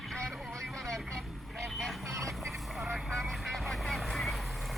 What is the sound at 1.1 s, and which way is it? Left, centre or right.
Vehicle, centre.